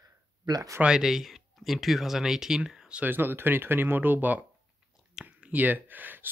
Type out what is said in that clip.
Black Friday in 2018. So it's not the 2020 model, but yeah.